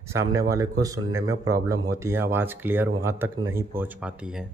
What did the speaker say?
सामने वाले को सुनने में प्रॉब्लम होती है, आवाज़ क्लियर वहाँ तक नहीं पहुँच पाती है।